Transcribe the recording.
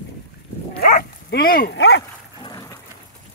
Blue.